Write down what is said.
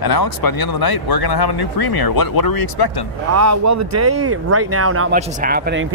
And Alex, by the end of the night, we're going to have a new premier. What are we expecting? Well, the day right now, not much is happening.